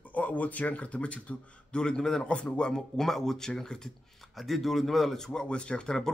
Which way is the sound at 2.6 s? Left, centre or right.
Centre.